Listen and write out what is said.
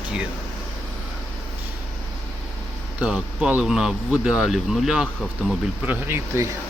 Так, паливна в ідеалі в нулях, автомобіль прогрітий.